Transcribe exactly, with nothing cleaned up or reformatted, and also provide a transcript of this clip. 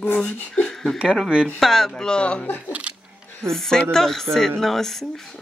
Gordo. Eu quero ver ele fora da Pablo. câmera. Ele Sem fora da câmera. torcer, Não, assim.